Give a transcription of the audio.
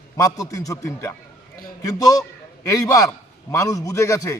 মাত্র 303টা। কিন্তু এইবার মানুষ বুঝে গেছে।